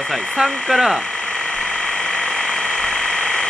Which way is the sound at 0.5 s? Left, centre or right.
Centre.